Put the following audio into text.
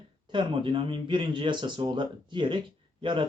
Termodinamiğin birinci yasası olarak diyerek.